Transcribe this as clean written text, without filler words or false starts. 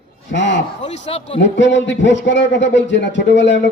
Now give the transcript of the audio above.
সাপ। মুখ্যমন্ত্রী ফোঁস করার কথা বলছে না, ছোটবেলায় আমরা।